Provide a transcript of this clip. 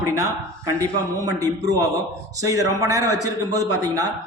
அப்படின்னா கண்டிப்பாக movement improve ஆகும். ஸோ இதை ரொம்ப நேரம் வச்சிருக்கும் போது பார்த்தீங்கன்னா